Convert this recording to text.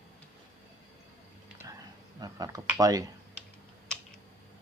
อากาศเข้าไป